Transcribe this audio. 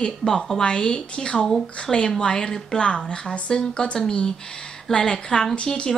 บอกเอาไว้ที่เขาเคลมไว้หรือเปล่านะคะ ซึ่งก็จะมี หลาย ๆ ครั้งที่คิด